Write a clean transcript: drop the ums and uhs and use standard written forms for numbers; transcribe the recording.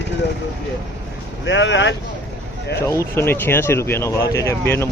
1486 રૂપિયાનો ભાવ છે. બે નંબર.